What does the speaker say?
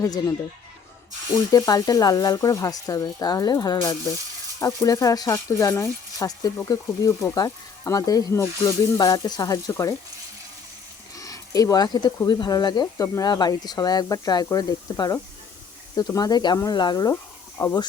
ভেজে নেবে। উল্টে পাল্টে লাল লাল করে ভাজতে হবে, তাহলে ভালো লাগবে। আর কুলেখাড়ার শাক তো জানোই, স্বাস্থ্যের পক্ষে খুবই উপকার, আমাদের হিমোগ্লোবিন বাড়াতে সাহায্য করে। এই বড়া খেতে খুবই ভালো লাগে, তোমরা বাড়িতে সবাই একবার ট্রাই করে দেখতে পারো। তো তোমাদের কেমন লাগলো অবশ্যই।